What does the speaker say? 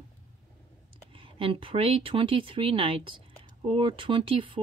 And pray 23 nights or 24